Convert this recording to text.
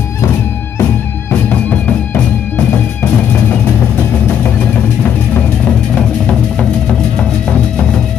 (no speech)